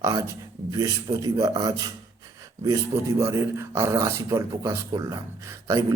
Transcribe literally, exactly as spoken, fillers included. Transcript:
আজ বৃহস্পতিবার, আজ বৃহস্পতিবারের আর রাশিফল প্রকাশ করলাম। তাই।